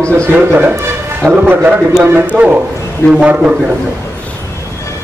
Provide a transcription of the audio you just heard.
Officers ಹೇಳ್ತಾರೆ, ಅದ್ರ ಪ್ರಕಾರ ಡಿಪ್ಲಾಯ್ಮೆಂಟು ನೀವು ಮಾಡ್ಕೊಳ್ತೀರಂತೆ.